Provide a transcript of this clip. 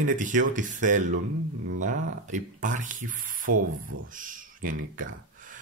Είναι τυχαίο ότι θέλουν να υπάρχει φόβος γενικά.